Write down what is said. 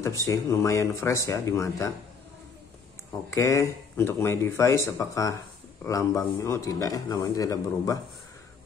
Mantap sih, lumayan fresh ya di mata. Oke, untuk my device apakah lambangnya? Oh tidak ya, namanya tidak berubah.